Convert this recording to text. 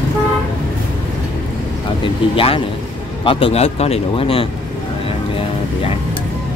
Có thêm chi giá nữa, có tương ớt, có đầy đủ hết nha. Ăn thì ăn.